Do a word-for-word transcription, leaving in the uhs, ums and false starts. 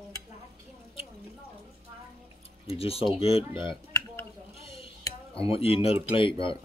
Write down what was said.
It's just so good that I'm gonna eat another plate, but.